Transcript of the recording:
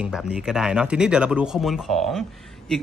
แบบนี้ก็ได้เนาะทีนี้เดี๋ยวเราไปดูข้อมูลของอีก